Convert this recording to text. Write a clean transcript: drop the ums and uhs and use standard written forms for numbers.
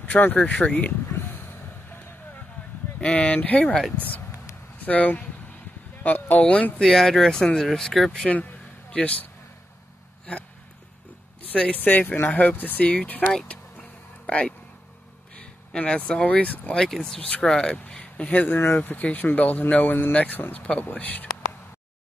Trunk or treat and hayrides. So I'll link the address in the description. Just stay safe, and I hope to see you tonight. Bye. And as always, like and subscribe, and hit the notification bell to know when the next one's published.